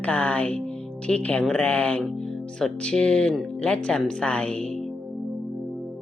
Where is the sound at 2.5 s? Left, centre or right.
Centre.